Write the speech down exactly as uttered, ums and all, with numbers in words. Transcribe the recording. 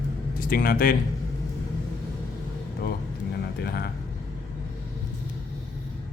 Testing natin. Ito, tingnan natin ha.